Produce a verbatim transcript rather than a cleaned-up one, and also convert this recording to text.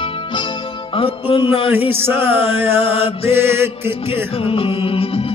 अपना ही साया देख के हम।